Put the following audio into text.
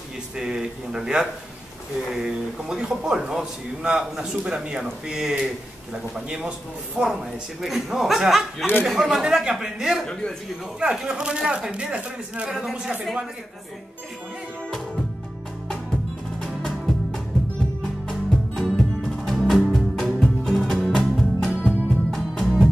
Y en realidad, como dijo Paul, ¿no? Si una súper amiga nos pide que la acompañemos, no hay forma de decirle que no. O sea, qué mejor manera que aprender. Yo le iba a decir que no. Claro, qué mejor manera de aprender a estar en el escenario cantando música peruana que con ella.